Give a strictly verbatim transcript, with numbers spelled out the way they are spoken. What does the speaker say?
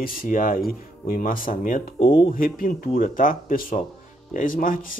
Iniciar aí o emassamento ou repintura, tá, pessoal? E a Smart